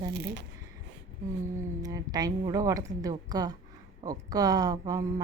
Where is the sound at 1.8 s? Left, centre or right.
Centre.